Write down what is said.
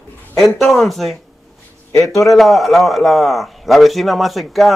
Entonces, tú eres la vecina más cercana.